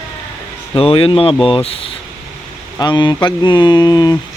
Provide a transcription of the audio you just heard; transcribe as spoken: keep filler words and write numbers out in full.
So yun mga boss, ang pag